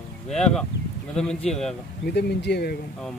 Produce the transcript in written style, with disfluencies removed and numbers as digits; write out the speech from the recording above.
வேகம், மிதமிஞ்சிய வேகம். மிதமிஞ்சிய வேகம். ஆமாம்.